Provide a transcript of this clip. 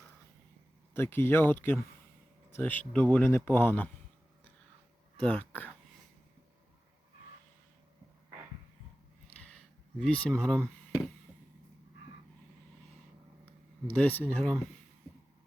Такі ягодки, це ж доволі непогано. Так. 8 грам. 10 грам.